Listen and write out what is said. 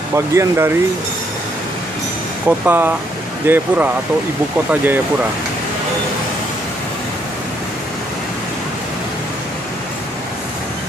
Bagian dari kota Jayapura atau ibu kota Jayapura.